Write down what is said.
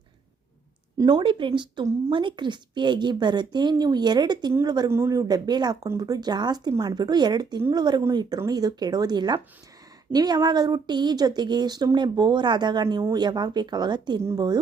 ನೋಡಿ ಫ್ರೆಂಡ್ಸ್, ತುಂಬಾ ಕ್ರಿಸ್ಪಿಯಾಗಿ ಬರುತ್ತೆ. ನೀವು 2 ತಿಂಗಳವರೆಗೂ ನೀವು ಡಬ್ಬೇಲಿ ಹಾಕ್ಕೊಂಡ್ಬಿಟ್ಟು ಜಾಸ್ತಿ ಮಾಡಿಬಿಟ್ಟು 2 ತಿಂಗಳವರೆಗೂ ಇಟ್ಟರು ಇದು ಕೆಡೋದಿಲ್ಲ. ನೀವು ಯಾವಾಗಾದರೂ ಟೀ ಜೊತೆಗೆ ಸುಮ್ಮನೆ ಬೋರ್ ಆದಾಗ ನೀವು ಯಾವಾಗ ಬೇಕಾವಾಗ ತಿನ್ಬೋದು.